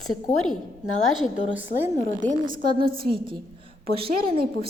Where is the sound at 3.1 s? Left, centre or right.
Right.